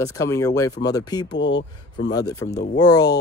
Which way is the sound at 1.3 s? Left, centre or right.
Left.